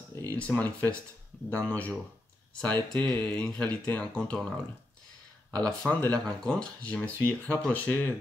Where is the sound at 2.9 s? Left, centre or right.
Centre.